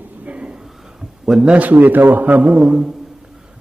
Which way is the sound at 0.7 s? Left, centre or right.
Centre.